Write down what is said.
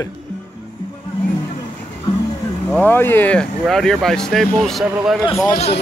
Oh yeah, we're out here by Staples, 7-Eleven, Boston.